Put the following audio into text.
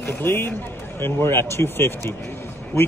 The bleed, and we're at 250. We